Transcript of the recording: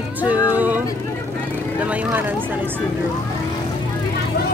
To the Mayohanan San Isidro.